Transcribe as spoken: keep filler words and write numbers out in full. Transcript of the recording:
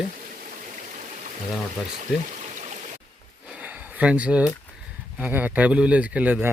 అదనమాట పరిస్థితి friends. Tribal విలేజ్కి వెళ్ళే.